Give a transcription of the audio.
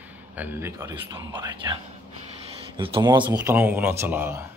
50 Ariston bor ekan. Iltimos, muhtaram obunachilar.